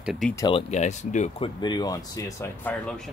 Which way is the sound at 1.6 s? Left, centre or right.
Centre.